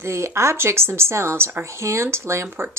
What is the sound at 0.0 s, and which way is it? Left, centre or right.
A woman's voice, right.